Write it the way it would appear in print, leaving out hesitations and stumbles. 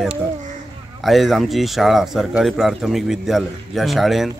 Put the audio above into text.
येतात. आयज आमची शाळा सरकारी प्राथमीक विद्यालय, ज्या शाळेन.